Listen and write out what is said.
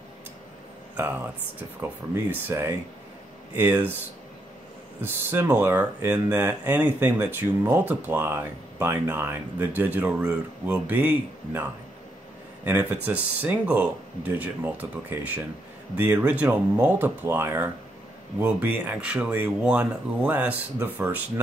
It's difficult for me to say, is similar in that anything that you multiply by 9, the digital root will be 9. And if it's a single digit multiplication, the original multiplier will be actually 1 less the first